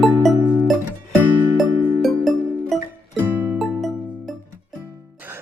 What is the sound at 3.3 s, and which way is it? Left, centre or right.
Music, right.